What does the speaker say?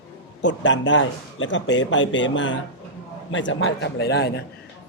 กดดันได้ แล้วก็เป๋ไปเป๋มา ไม่สามารถทำอะไรได้นะ